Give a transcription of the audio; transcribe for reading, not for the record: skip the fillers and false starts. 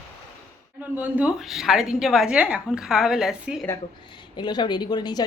এখন বন্ধু 3:30 বাজে, এখন খাওয়া হবে লাসি। এ দেখো এগুলো সব রেডি করে নিয়েছি।